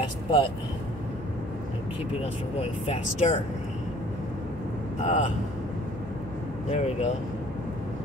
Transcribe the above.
But I'm keeping us from going faster. Ah, there we go.